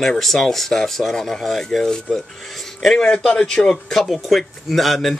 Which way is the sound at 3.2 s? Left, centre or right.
Centre.